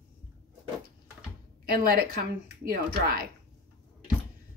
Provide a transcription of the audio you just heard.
And let it come, you know, dry.